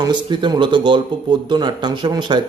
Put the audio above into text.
সংস্কৃতে মূলত গল্প, পদ্য, নাট্যাংশ এবং সাহিত্য।